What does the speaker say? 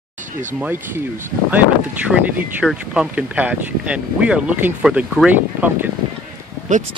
Is Mike Hughes. I am at the Trinity Church Pumpkin Patch, and we are looking for the Great Pumpkin. Let's